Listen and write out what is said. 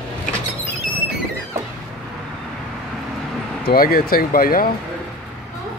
Do I get a table by y'all?